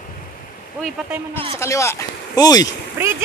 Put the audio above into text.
Uy, patay mo na. Sa kaliwa. Uy! Bridget!